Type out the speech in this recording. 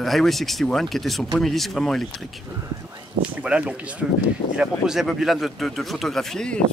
Highway 61, qui était son premier disque vraiment électrique. Et voilà, donc il a proposé à Bob Dylan de le photographier.